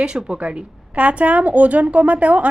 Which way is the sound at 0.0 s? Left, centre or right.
Right.